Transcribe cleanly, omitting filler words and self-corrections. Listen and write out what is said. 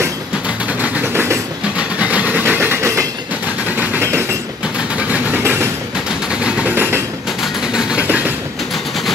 (no speech)